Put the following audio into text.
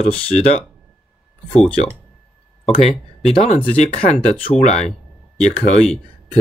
做10的负9。OK，你当然直接看得出来也可以。可